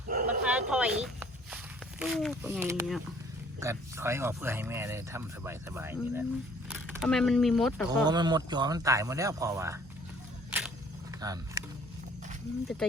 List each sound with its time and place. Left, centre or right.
0.1 s bow-wow: centre
0.4 s a sound: centre
2.0 s speech: centre
8.0 s speech: centre
11.2 s speech: centre